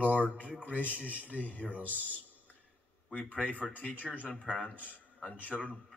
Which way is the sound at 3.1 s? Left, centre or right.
Left.